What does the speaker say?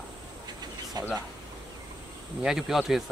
嫂子，你也就不要推辞。